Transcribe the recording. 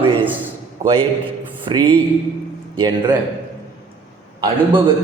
Always quite free என்ற அனுபவ.